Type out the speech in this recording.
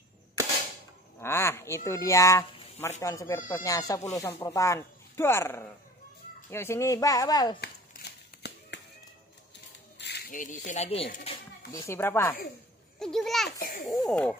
Nah, itu dia mercon spiritusnya 10 semprotan. Duar. Yuk sini, Mbak. Yuk diisi lagi. Diisi berapa? 17. Oh.